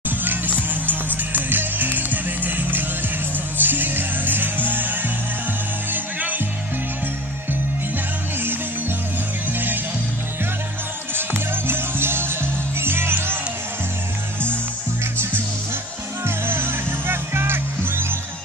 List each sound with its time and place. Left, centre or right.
0.2 s music: right
9.5 s music: right
11.1 s music: right
16.3 s music: right